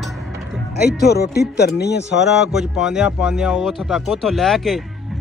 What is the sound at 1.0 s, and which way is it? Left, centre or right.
Speech, left.